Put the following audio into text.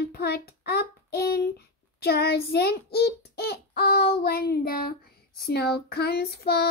Put up in jars and eat it all when the snow comes falling.